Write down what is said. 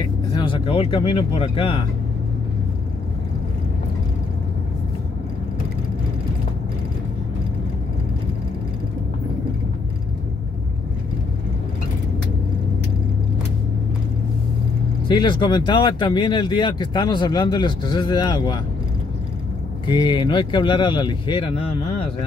Se nos acabó el camino por acá. Sí, les comentaba también el día que estábamos hablando de la escasez de agua, que no hay que hablar a la ligera nada más.